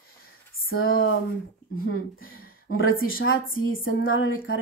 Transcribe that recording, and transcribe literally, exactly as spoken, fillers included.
Să îmbrățișați semnalele care